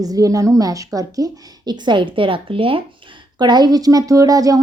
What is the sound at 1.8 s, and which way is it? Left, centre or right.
Speech, right.